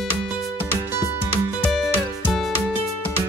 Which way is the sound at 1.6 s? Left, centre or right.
Centre.